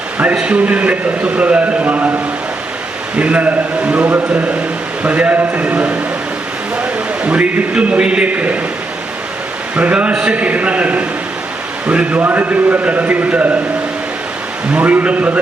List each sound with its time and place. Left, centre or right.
0.3 s speech: right
3.2 s speech: right
7.3 s speech: right
9.7 s speech: right
14.7 s speech: right